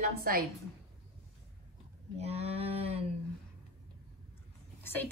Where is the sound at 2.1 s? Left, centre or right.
Right.